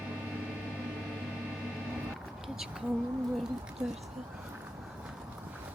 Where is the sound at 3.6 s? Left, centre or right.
Centre.